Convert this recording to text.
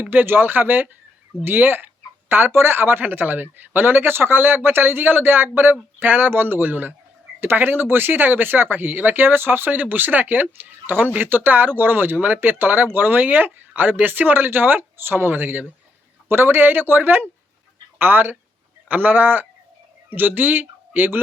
উঠবে, জল খাবে, দিয়ে তারপরে আবার ফ্যানটা চালাবেন। মানে অনেকে সকালে একবার চালিয়ে দিয়ে গেল, দিয়ে একবারে ফ্যান আর বন্ধ করলো না, তো পাখিটা কিন্তু বসেই থাকে বেশিরভাগ পাখি। এবার কী হবে, সবসময় যদি বসে থাকে তখন ভেতরটা আরও গরম হয়ে যাবে, মানে পেট তলাটা গরম হয়ে গিয়ে আরও বেশি মর্টালিটি হওয়ার সম্ভাবনা থেকে যাবে। মোটামুটি এইটা করবেন। আর আপনারা যদি এগুলো।